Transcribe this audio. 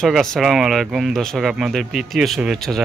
দর্শক আসসালামু আলাইকুম। দর্শক আপনাদের প্রীতি ও শুভেচ্ছা।